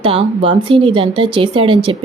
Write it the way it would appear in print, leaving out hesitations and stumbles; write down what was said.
వంశీని ఇదంతా చేశాడని చెప్పి.